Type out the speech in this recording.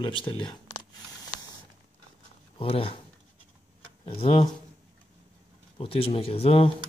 Δουλέψει τέλεια. Ωραία. Εδώ. Ποτίζουμε και εδώ.